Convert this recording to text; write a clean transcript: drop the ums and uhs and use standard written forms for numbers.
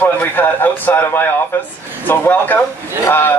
One we've had outside of my office, so welcome.